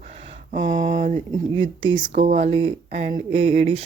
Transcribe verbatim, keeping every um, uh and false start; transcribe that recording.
తీసుకోవాలి and A edition.